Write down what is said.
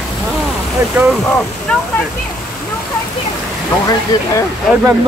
Ik ook. Nog een keer, nog een keer. Nog een keer, hè? Ik ben